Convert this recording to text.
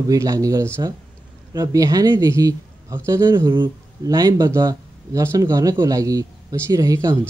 भिड लाग्ने गर्दछ र बिहानैदेखि भक्तजनहरू लाइनबद्ध दर्शन गर्नको लागि बसिरहेका हुन्छन्।